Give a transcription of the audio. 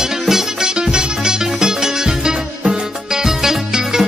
(no speech)